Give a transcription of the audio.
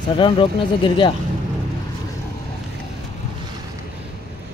Sudden रोकने से गिर गया।